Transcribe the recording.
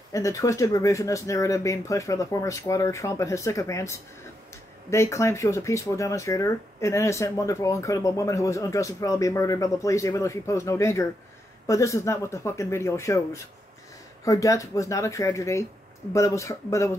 In the twisted revisionist narrative being pushed by the former squatter Trump and his sycophants, they claim she was a peaceful demonstrator, an innocent, wonderful, incredible woman who was unjustifiably murdered by the police even though she posed no danger. But this is not what the fucking video shows. Her death was not a tragedy, but it was.